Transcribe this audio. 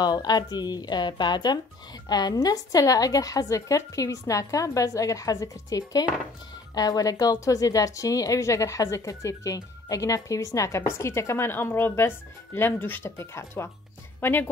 ئاردی بادەم، نەستەلە ئەگەر حەزە کرد پێویست ناکە، بەس ئەگەر حەزە کرد تێ بکەین، و لەگەڵ تۆزێ دارچینی ئەویش ئەگەر حەزە کرد تێ بکەین، ئەگینا پێویست ناکە. بسکیتەکەمان ئەمڕۆ بەس لەم دوو شتە پێک هاتووە. وەنێ.